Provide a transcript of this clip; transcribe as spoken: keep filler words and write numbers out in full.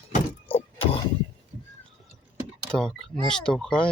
Опа. Так, не штовхає.